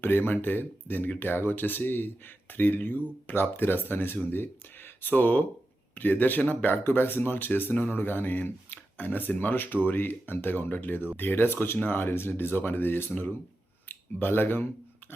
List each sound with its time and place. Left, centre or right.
0.0 s speech: left